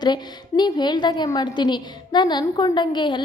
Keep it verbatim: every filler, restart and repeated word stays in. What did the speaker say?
ನೀವು ಹೇಳ್ದಾಗೆ ಮಾಡ್ತೀನಿ, ನಾನು ಅಂದ್ಕೊಂಡಂಗೆ.